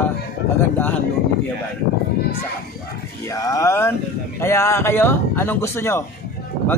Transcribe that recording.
Kagandahan loob ni Kuya Val sa kapwa. Yan. Kaya kayo, anong gusto nyo?